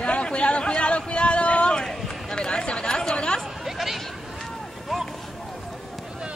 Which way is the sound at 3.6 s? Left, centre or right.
Centre.